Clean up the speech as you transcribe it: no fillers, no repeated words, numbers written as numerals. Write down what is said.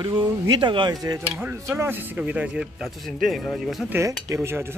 그리고 위에다가 이제 좀 썰렁할 수 있으니까 위에다가 이제 놔둘 수 있는데, 여러 가지 이거 선택 내려오셔가지고.